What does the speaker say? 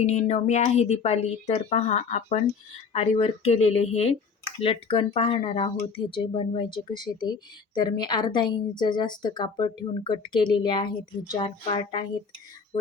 मैत्रिणींनो, मी आहे दीपाली. तर पहा, आपण आरीवर्क केलेले हे लटकन पाहणार आहोत, ह्याचे बनवायचे कसे ते. तर मी अर्धा इंच जास्त कापड ठेवून कट केलेले आहेत. हे चार पार्ट आहेत.